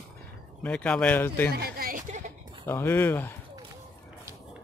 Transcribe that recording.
Me käveltiin. Se on hyvä.